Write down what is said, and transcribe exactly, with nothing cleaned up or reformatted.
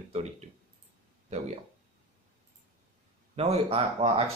thirty-two. There we are. Now I, I actually.